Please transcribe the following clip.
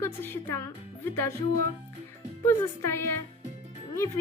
Co się tam wydarzyło, pozostaje.